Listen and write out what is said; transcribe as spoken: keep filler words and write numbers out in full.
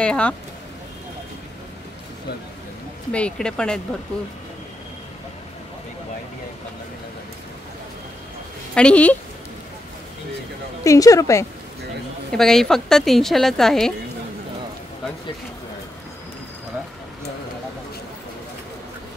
हा बे इकडे पण आहेत भरपूर. आणि ही तीनशे रुपये. हे बघा, ही फक्त तीनशेलाच आहे.